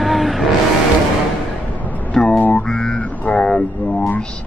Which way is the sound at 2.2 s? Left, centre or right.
Centre.